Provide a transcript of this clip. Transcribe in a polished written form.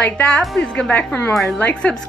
Like that, please come back for more. Like, subscribe.